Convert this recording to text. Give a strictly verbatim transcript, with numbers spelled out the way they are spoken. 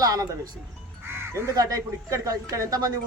ఆనందం వేసింది. ఎందుకంటే ఇప్పుడు ఇక్కడ ఇక్కడ ఎంతమంది.